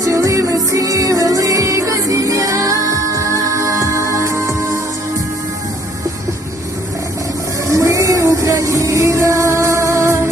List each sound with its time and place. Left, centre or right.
0.0 s music: right
7.7 s music: right